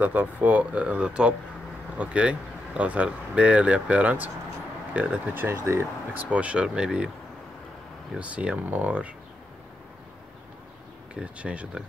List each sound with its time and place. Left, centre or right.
0.0 s speech: right
6.1 s speech: right
8.2 s speech: right
11.1 s speech: right